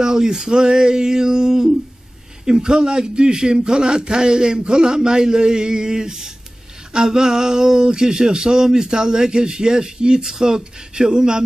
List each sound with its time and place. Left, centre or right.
0.0 s a man's voice: centre